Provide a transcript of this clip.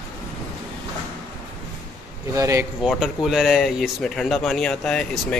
इधर एक water cooler है, ये इसमें ठंडा पानी आता है, इसमें।